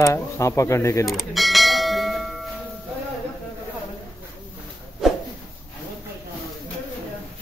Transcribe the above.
सांप पकड़ने के लिए।